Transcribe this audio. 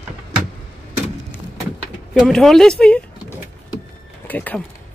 You want me to hold this for you? Okay, come.